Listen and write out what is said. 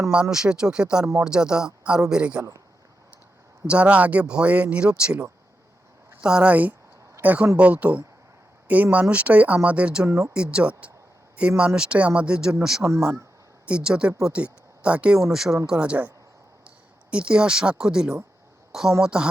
মানুষের চোখে তার মর্যাদা আরও বেড়ে গেল। যারা আগে ভয়ে নীরব ছিল, তারাই এখন বলতো, এই মানুষটাই আমাদের জন্য ইজ্জত, এই মানুষটাই আমাদের জন্য সম্মান, ইজ্জতের প্রতীক, তাকেই অনুসরণ করা যায়। ইতিহাস সাক্ষ্য দিল, ক্ষমতা।